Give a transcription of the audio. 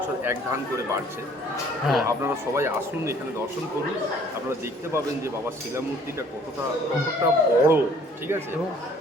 এক ধান করে বাড়ছে। তো আপনারা সবাই আসুন, এখানে দর্শন করুন, আপনারা দেখতে পাবেন যে বাবার শিলামূর্তিটা কতটা কতটা বড়, ঠিক আছে। এবং